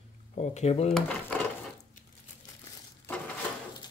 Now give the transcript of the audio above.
Power cable.